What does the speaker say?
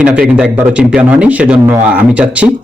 Africa কিন্তু একবারও champion হয়নি, সেজন্য আমি চাচ্ছি।